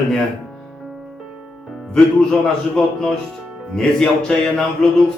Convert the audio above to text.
Wydłużona żywotność, nie zjałczeje nam w lodówce.